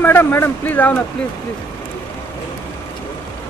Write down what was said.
Madam madam please आओ ना, please please.